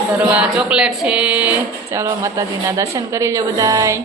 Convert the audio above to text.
ધરવા ચોકલેટ છે. ચાલો, માતાજીના દર્શન કરી લો બધાય.